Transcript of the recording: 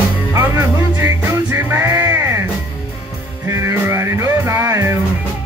I'm the hoochie coochie man, and everybody knows I am.